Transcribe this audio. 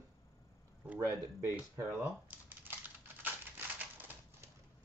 Red base parallel.